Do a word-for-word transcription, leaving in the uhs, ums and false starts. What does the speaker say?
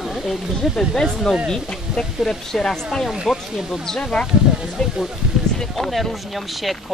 Grzyby bez nogi, te, które przyrastają bocznie do drzewa, zwykły, one różnią się.